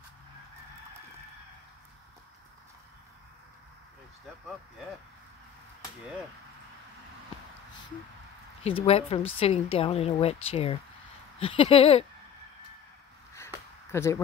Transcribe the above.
Okay, step up, yeah. Yeah. He's wet from sitting down in a wet chair. Because it